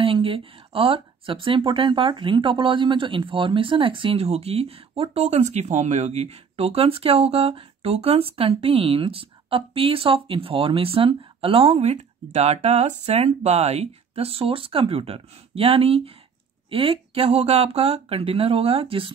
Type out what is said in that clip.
रहेंगे। और सबसे important part, ring topology में जो इंफॉर्मेशन एक्सचेंज होगी वो टोकन्स की फॉर्म में होगी। टोकन्स क्या होगा? Tokens contains a piece of information along with data sent by the source computer. यानी एक क्या होगा आपका कंटेनर होगा।